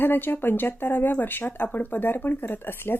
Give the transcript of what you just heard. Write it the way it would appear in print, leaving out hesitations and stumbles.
संविधानाच्या 75व्या वर्षात आपण पदार्पण करत असल्याचं.